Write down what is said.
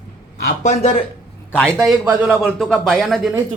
आपण जर कायदा एक बाजूला बोलतो का बायांना देणं हे.